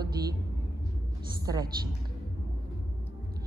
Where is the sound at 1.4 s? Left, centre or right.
Centre.